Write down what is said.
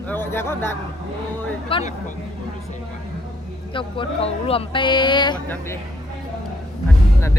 อยากความดันโอ้ย ก้อน เจ้ากดเขารวมไป จังดิ อันนั้น